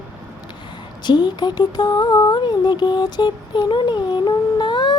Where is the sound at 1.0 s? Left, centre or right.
Left.